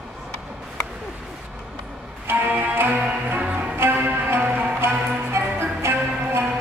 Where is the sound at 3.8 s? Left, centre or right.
Right.